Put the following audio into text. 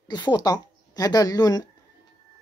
الفوطه، هذا اللون.